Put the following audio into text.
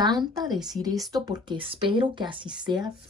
Encanta decir esto porque espero que así sea.